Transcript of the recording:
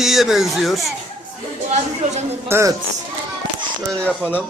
İyiye benziyor. Evet. Şöyle yapalım.